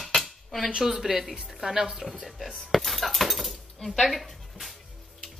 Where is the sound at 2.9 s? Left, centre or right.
Centre.